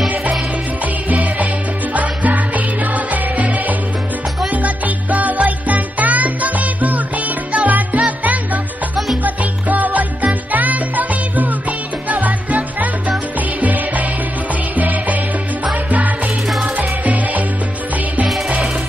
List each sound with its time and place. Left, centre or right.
1.0 s music: right
8.9 s salsa music: centre
9.2 s music: right
16.4 s music: centre
16.7 s music: right